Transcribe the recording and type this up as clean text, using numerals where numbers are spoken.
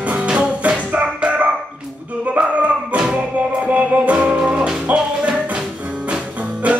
On fait On est.